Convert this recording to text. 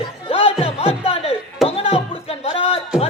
ராஜ மாத்தாண்டர் மகனா புடுக்கன் வரார்.